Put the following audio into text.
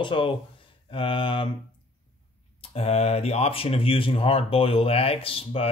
Also, the option of using hard-boiled eggs, but